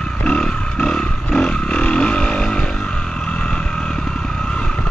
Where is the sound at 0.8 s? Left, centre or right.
Centre.